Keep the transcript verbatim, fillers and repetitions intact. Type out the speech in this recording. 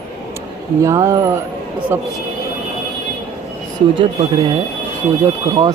यहाँ सब सोजत बकरे हैं, सोजत क्रॉस।